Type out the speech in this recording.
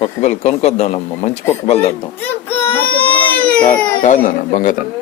కుక్క పిల్ల కొనుక్కొద్దాంలమ్మ, మంచి కుక్క పిల్ల తెద్దాం. కాదు నాన్న, బంగారు.